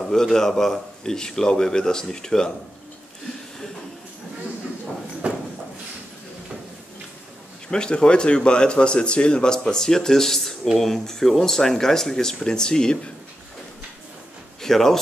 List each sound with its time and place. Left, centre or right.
0.0 s speech: centre
5.2 s a sound: right
7.7 s speech: centre
14.6 s speech: centre